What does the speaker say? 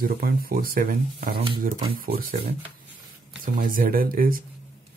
0.47, around 0.47. So my ZL is